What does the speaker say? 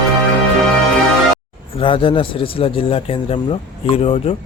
రాజన్న సిరిసిల్ల జిల్లా కేంద్రంలో ఈరోజు.